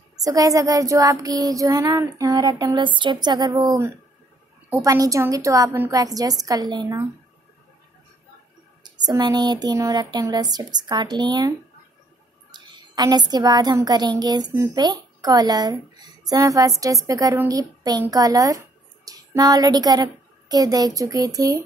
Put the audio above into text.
So guys, अगर जो आपकी जो है ना रेक्टेंगुलर स्ट्रिप्स अगर वो ऊपर नीचे होंगी तो आप उनको एडजस्ट कर लेना। सो मैंने ये तीनों रेक्टेंगुलर स्ट्रिप्स काट लिए हैं एंड इसके बाद हम करेंगे इस पे कलर। सो मैं फर्स्ट इस पे करूँगी पिंक कलर। मैं ऑलरेडी कर के देख चुकी थी।